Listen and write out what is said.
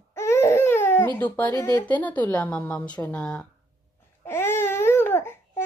मी दुपारी देते ना तुला मम्मम शोना.